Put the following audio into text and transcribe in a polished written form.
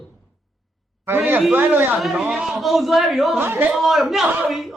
ဖန်ကြီးကဆွဲလို့ရပြီနော် အကုန်ဆွဲပြီရော။ဟောမြောက်ပြီ။